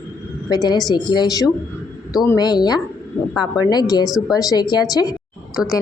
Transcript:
હવે તેને શેકી લઈશું. તો મેં અહીંયા પાપડને ગેસ ઉપર શેક્યા છે. તો તેને.